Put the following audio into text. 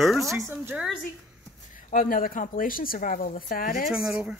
Jersey. Awesome jersey. Oh, another compilation, Survival of the Fattest. Could you turn that over?